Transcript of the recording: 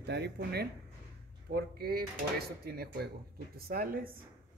Quitar y poner, porque por eso tiene juego. Tú te sales.